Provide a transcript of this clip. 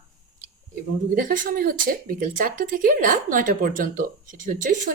এবং রোগী দেখার সময় হচ্ছে বিকেল 4টা থেকে রাত 9টা পর্যন্ত। সেটি হচ্ছে।